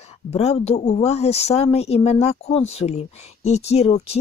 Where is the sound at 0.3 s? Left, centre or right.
Left.